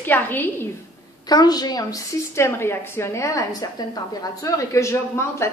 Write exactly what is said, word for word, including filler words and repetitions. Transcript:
Qui arrive quand j'ai un système réactionnel à une certaine température et que j'augmente la